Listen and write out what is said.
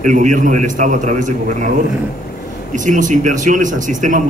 El gobierno del estado a través del gobernador. Hicimos inversiones al sistema.